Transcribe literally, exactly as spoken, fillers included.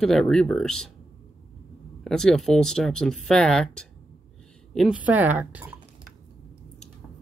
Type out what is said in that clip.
Look at that reverse. That's got full steps. In fact, in fact,